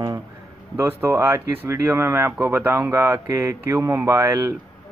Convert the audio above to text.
दोस्तों, आज की इस वीडियो में मैं आपको बताऊंगा कि क्यों मोबाइल।